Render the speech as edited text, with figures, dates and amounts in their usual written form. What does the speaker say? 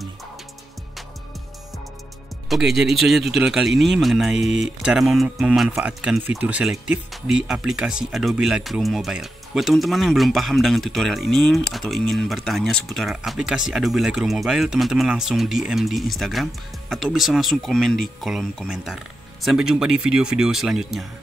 Oke, jadi itu saja tutorial kali ini mengenai cara memanfaatkan fitur selektif di aplikasi Adobe Lightroom Mobile. Buat teman-teman yang belum paham dengan tutorial ini atau ingin bertanya seputar aplikasi Adobe Lightroom Mobile, teman-teman langsung DM di Instagram atau bisa langsung komen di kolom komentar. Sampai jumpa di video-video selanjutnya.